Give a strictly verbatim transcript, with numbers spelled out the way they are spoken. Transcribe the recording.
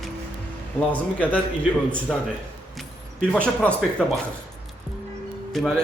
Lazımi qədər iri ölçüdədir. Birbaşa prospektə baxır. Deməli.